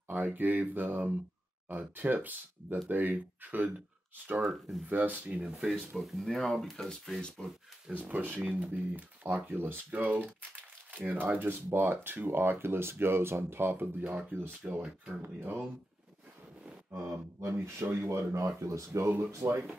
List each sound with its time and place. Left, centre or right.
0.1 s speech: right
4.5 s speech: centre
4.8 s speech: right
5.9 s speech: centre
6.9 s speech: centre
7.9 s speech: right
14.6 s speech: centre
15.2 s speech: right
16.9 s speech: right
18.4 s speech: right